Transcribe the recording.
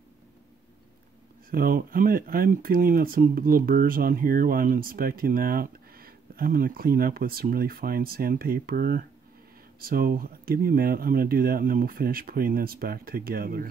So I'm feeling that some little burrs on here while I'm inspecting that. I'm going to clean up with some really fine sandpaper. So give me a minute, I'm going to do that and then we'll finish putting this back together.